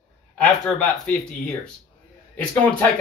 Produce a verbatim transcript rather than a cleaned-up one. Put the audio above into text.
After about fifty years. It's gonna take